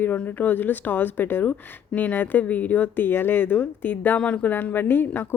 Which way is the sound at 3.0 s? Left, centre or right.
Left.